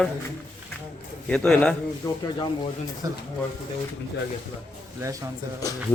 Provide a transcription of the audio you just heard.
येतोय ना? डोक्यावर जाम वजन आहे. कुठे उतरून चहा घेतला. Flash on.